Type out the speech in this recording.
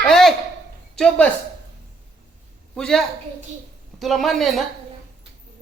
ए चुप बस. पूजा, तुला मान्य आहे ना?